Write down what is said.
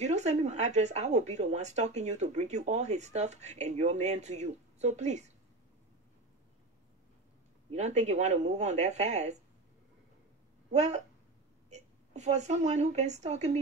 You don't send me my address, I will be the one stalking you to bring you all his stuff and your man to you. So please. You don't think you want to move on that fast? Well, for someone who's been stalking me.